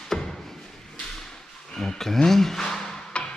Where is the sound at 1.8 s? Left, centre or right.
Centre.